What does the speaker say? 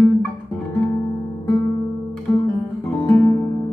(no speech)